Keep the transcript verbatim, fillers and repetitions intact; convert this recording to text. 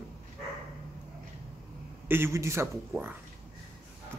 Et je vous dis ça pourquoi?